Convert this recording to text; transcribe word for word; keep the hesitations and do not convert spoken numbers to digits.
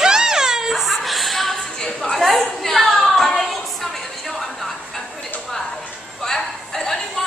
Has. I haven't started it, but I Don't no, lie. I bought something, and you know what I'm like, and put it away. But I, I only one.